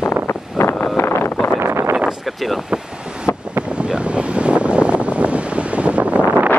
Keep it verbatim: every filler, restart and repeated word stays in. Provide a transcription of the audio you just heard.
eh, cottage-cottage kecil. Ya.